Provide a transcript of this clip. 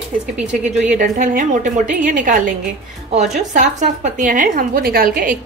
इसके पीछे के जो ये डंठल हैं मोटे मोटे, ये निकाल लेंगे और जो साफ साफ पत्तियां हैं हम वो निकाल के एक